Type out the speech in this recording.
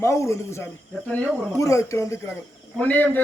மாவூர் வந்து சாமி. எத்தனையோ ஊர் மக்கள் வந்துக்கிறாங்க. புண்ணியம்.